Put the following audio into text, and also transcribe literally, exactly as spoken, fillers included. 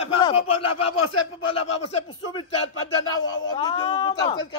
Vou levar você, vou levar você pro cemitério pra danar o homem, botar você.